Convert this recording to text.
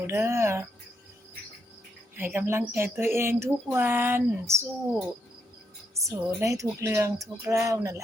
เด้อ ให้กำลังใจตัวเองทุกวัน สู้ สู้ในทุกเรื่องทุกราวนั่นล่ะ